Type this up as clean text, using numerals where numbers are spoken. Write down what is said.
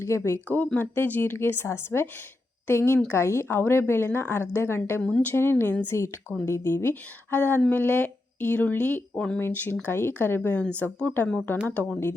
ಬೇಕು ಮತ್ತು ಜೀರಿಗೆ, ಸಾಸಿವೆ, ತೆಂಗಿನಕಾಯಿ, ಅವರೆಬೇಳೆನ ಅರ್ಧ ಗಂಟೆ ಮುಂಚೆನೇ ನೆನೆಸಿ ಇಟ್ಕೊಂಡಿದ್ದೀವಿ. ಅದಾದಮೇಲೆ ಈರುಳ್ಳಿ, ಒಣಮೆಣ್ಸಿನ್ಕಾಯಿ, ಕರಿಬೇವಿನ ಸೊಪ್ಪು, ಟೊಮೊಟೊನ ತೊಗೊಂಡಿದ್ದೀವಿ.